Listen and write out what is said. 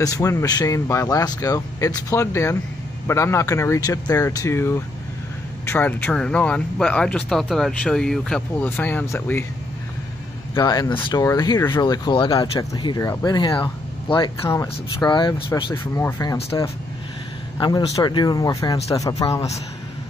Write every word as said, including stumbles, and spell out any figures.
This wind machine by Lasko. It's plugged in, but I'm not gonna reach up there to try to turn it on. But I just thought that I'd show you a couple of the fans that we got in the store. The heater's really cool. I gotta check the heater out. But anyhow, like, comment, subscribe, especially for more fan stuff. I'm gonna start doing more fan stuff, I promise.